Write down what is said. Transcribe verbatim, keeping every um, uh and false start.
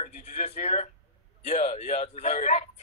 Did you just hear? Yeah, yeah, I just heard.